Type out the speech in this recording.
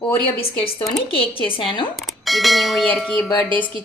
Oreo బిస్కెట్స్తోని cake చేశాను. ఇది new ఇయర్కి, బర్త్డేస్కి.